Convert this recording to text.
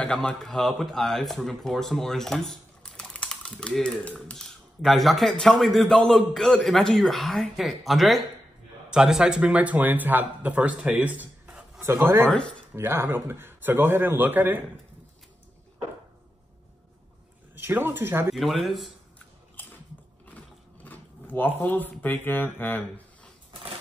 I got my cup with ice. We're gonna pour some orange juice. Bitch. Guys, y'all can't tell me this don't look good. Imagine you're high. Okay, Andre? So I decided to bring my twin to have the first taste. So go ahead. First? Yeah, I haven't opened it. So go ahead and look at it. She don't look too shabby. Do you know what it is? Waffles, bacon, and...